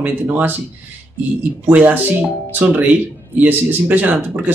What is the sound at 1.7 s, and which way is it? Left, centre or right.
Speech, right.